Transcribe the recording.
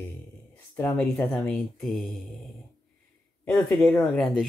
Strameritatamente Edo Ferriero è una grande.